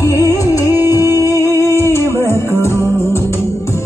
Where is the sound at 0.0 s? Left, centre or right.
Left.